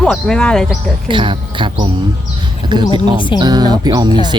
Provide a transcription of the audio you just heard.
หมดไม่ว่าอะไรจะเกิดขึ้น ครับครับผม ก็คือพี่ออม เหมือนมีเซนส์เนาะ พี่ออมมีเซ